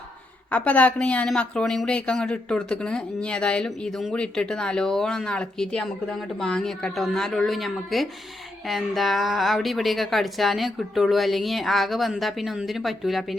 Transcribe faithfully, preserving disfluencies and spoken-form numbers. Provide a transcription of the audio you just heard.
അപ്പോൾ അതാക്കണ ഞാൻ മക്രോണിയും കൂടി അതിലേക്ക് അങ്ങോട്ട് ഇട്ട് കൊടുത്തിക്കണ്. ഇനി ഏതായാലും ഇതും കൂടി ഇട്ടിട്ട് നല്ലോണം ഒന്ന് ഇളക്കിയിട്ട് നമുക്കിത് അങ്ങോട്ട് വാങ്ങി വെക്കട്ടോ. എന്നാലുള്ളൂ നമുക്ക് എന്താ അവിടെ ഇവിടെയൊക്കെ കടിച്ചാൽ കിട്ടുള്ളൂ. അല്ലെങ്കിൽ ആകെ വെന്താൽ പിന്നെ ഒന്നിനും പറ്റൂല. പിന്നെ.